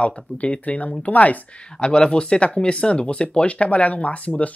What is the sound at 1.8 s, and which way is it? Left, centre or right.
Speech, left.